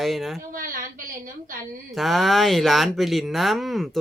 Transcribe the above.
นะ เรียกว่าหลานไปเล่นน้ำกัน ใช่หลานไปหลินน้ำ